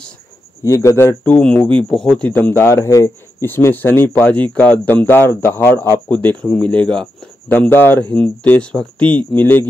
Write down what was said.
ये गदर 2 मूवी बहुत ही दमदार है। इसमें सनी पाजी का दमदार दहाड़ आपको देखने को मिलेगा, दमदार देशभक्ति मिलेगी।